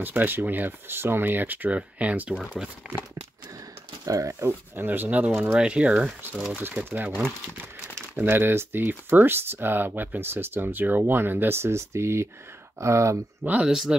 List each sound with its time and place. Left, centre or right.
0.0 s speech: right
4.0 s speech: right; by 6.4 s centre
6.6 s speech: right
13.5 s speech: centre